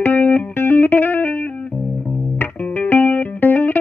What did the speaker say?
(no speech)